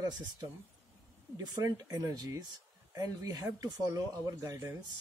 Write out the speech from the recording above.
System, different energies, and we have to follow our guidance.